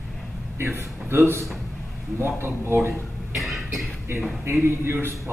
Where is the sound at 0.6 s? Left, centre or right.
Right.